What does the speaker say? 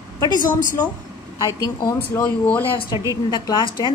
What is Ohm's law? I think Ohm's law you all have studied in the class 10.